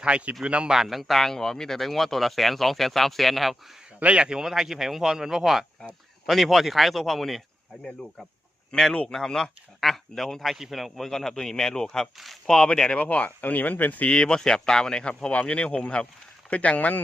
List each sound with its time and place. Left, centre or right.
0.0 s a man's voice: centre
4.0 s speech: centre
4.4 s a man's voice: centre
8.7 s speech: centre
12.1 s a man's voice: centre
12.5 s speech: centre; by 14.1 s left
14.1 s speech: centre